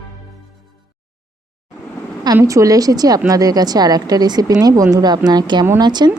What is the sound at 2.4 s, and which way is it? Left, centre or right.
Speech, right.